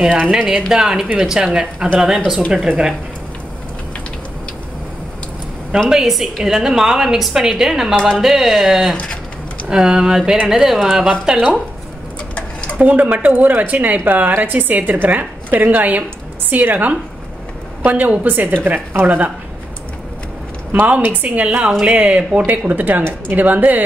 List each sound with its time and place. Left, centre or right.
0.3 s speech: right
0.6 s a woman's voice: centre
5.9 s a woman's voice: centre
7.9 s speech: centre
8.2 s speech: centre
8.9 s a sound: left
9.7 s a woman's voice: centre
12.7 s a woman's voice: right
20.8 s a woman's voice: right
21.5 s a woman's voice: centre
21.8 s a woman's voice: right